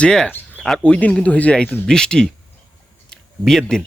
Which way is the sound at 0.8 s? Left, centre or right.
Left.